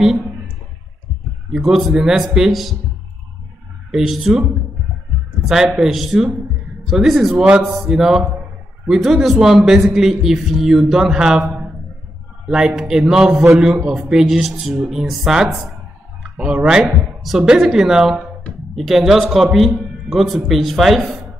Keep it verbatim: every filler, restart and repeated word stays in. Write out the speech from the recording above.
You go to the next page, page two, type page two. So this is what, you know, we do this one basically if you don't have like enough volume of pages to insert. All right, so basically now you can just copy, go to page five.